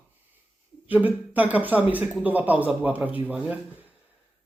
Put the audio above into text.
Żeby taka przynajmniej sekundowa pauza była prawdziwa, nie?